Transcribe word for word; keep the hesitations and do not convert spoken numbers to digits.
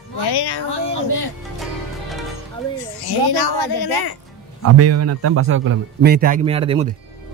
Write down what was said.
වැවේ නම වැවේ නම මතක නෑ. අබේ වැව නැත්තම් බසවක්කුළම. මේ තෑගි මෙයාට දෙමුද?